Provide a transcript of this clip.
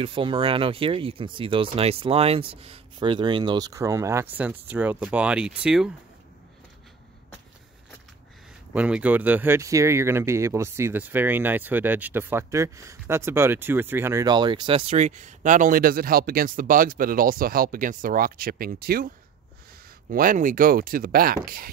Beautiful Murano here. You can see those nice lines, furthering those chrome accents throughout the body too. When we go to the hood here, you're going to be able to see this very nice hood edge deflector. That's about a $200 or $300 accessory. Not only does it help against the bugs, but it also helps against the rock chipping too. When we go to the back,